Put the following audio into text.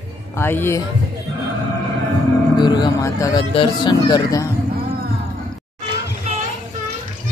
आइए दुर्गा माता का दर्शन करते हैं।